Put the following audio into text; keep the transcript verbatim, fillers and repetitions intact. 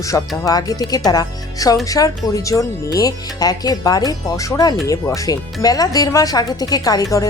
সপ্তাহ আগে থেকে তারা সংসার পরিজন নিয়ে একেবারে পসরা নিয়ে বসেন। মেলা দেড় মাস আগে থেকে কারিগরের।